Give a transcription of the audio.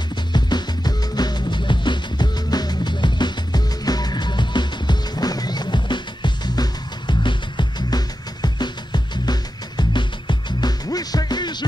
We say easy.